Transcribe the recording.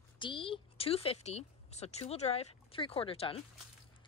D250, so two-wheel drive, 3/4 ton.